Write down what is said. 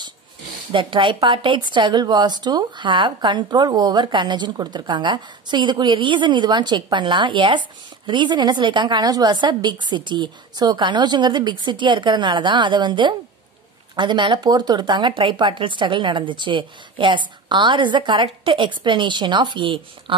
The tripartite struggle was to have control over கன்னோஜ்னு கொடுத்துருக்காங்க. So இதுக்குரிய reason இதுவான்னு check பண்ணலாம். S, reason என்ன சொல்லியிருக்காங்க? Kannauj was a big city. So கனோஜுங்கிறது big சிட்டியா இருக்கிறதுனால தான் அதை வந்து அது மேல போர் தொடுத்தாங்க, ட்ரைபார்டைட் ஸ்ட்ரகிள் நடந்துச்சு. Yes, R is the correct explanation of A.